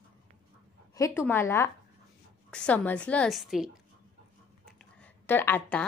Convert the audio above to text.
हे तुम्हाला समजलं असतील. तर आता.